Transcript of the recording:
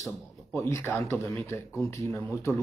Modo. Poi il canto ovviamente continua, è molto lungo.